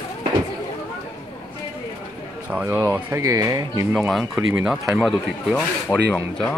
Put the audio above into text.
자, 여러 세계의 유명한 그림이나 달마도도 있고요. 어린 왕자,